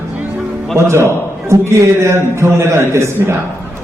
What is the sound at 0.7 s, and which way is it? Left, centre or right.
A man's voice, right.